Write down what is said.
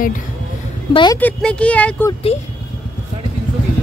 भैया, कितने की है कुर्ती? 350 की।